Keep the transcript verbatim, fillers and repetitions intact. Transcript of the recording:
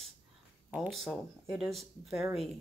Also, it is very